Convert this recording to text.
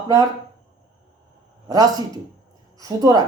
আপনার রাশিতে। সুতরাং।